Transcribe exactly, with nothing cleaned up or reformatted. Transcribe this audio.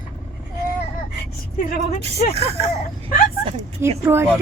Ibro.